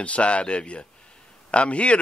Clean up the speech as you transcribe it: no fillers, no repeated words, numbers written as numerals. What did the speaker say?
Inside of you. I'm here.